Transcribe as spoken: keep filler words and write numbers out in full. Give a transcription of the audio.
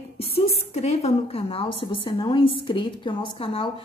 Se inscreva no canal se você não é inscrito, porque o nosso canal